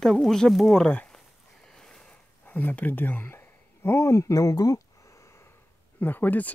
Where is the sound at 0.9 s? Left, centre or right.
Centre.